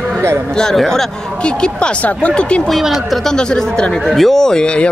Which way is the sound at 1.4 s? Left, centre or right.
Centre.